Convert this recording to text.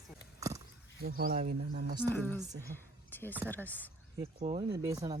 જો હળાવી નાના મસ્તી મસ્ત છે. છે સરસ. એક હોય ને બે જણા.